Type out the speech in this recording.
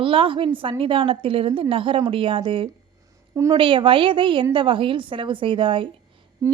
அல்லாஹ்வின் சன்னிதானத்திலிருந்து நகர முடியாது. உன்னுடைய வயதை எந்த வகையில் செலவு செய்தாய்?